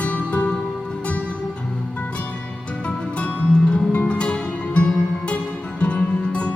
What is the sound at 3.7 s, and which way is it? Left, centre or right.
Music, left.